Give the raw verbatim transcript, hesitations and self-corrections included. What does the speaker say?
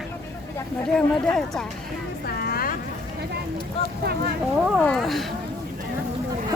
มาเด้อมาเด้อจ้ะ โอ้